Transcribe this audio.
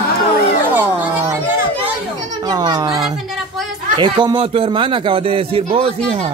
Es como tu hermana, acabas de decir vos, hija.